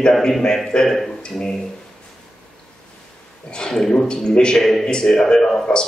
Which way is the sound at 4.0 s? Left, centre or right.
Centre.